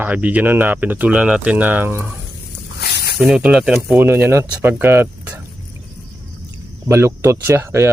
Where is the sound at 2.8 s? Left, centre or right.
Left.